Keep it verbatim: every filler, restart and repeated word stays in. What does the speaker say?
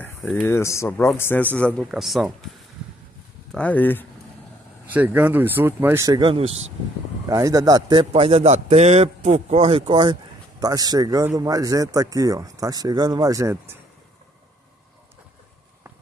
Isso, Blog Ciências Educação. Tá aí. Chegando os últimos aí, chegando os... Ainda dá tempo, ainda dá tempo. Corre, corre. Tá chegando mais gente aqui, ó. Tá chegando mais gente.